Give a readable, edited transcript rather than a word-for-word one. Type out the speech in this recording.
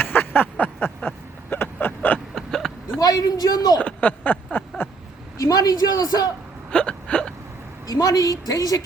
누가 이름 지었노? 이만희 지어서? 이만희 이 돼지 새끼.